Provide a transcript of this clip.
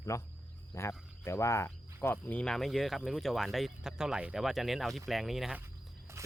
เนาะ นะครับ แต่ว่าก็มีมาไม่เยอะครับไม่รู้จะหว่านได้สักเท่าไหร่ แต่ว่าจะเน้นเอาที่แปลงนี้นะครับ